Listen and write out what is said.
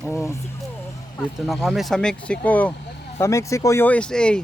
Oh. Dito na kami sa Mexico. Sa Mexico, USA.